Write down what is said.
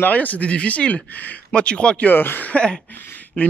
C'était difficile. Moi, tu crois que les